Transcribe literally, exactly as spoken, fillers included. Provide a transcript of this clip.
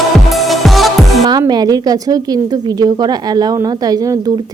মা ম্যারির কাছেও কিন্তু ভিডিও করা অ্যালাউ না, তাই জন্য দূর।